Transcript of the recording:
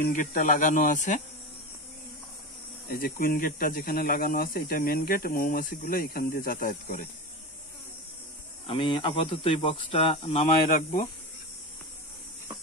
গেটটা লাগানো আছে, এই যে কুইন গেটটা যেখানে লাগানো আছে এটা মেন গেট, মৌমাছিগুলো এখান দিয়ে যাতায়াত করে। আমি আপাতত এই বক্সটা নামায় রাখবো।